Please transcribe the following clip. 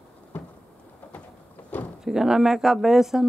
Fica na minha cabeça.